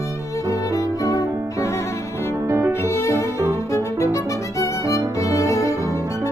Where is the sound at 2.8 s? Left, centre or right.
Left.